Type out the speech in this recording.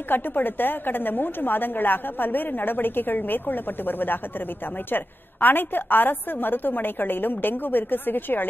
கட்டுப்படுத்த கடந்த 3 மாதங்களாக பல்வேறு நடவடிக்கைகள் மேற்கொள்ளப்பட்டு வருவதாக தெரிவித்த அமைச்சர், அனைத்து அரசு மருத்துவமனைகளிலும் டெங்குவிற்கு சிகிச்சை.